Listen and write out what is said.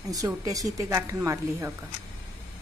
आणि शेवटी अशी इथे गाठण मारली हो का.